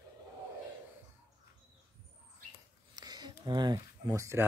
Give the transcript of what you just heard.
Mostrar.